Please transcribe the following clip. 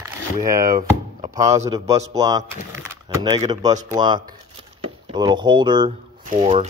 We have a positive bus block, a negative bus block, a little holder for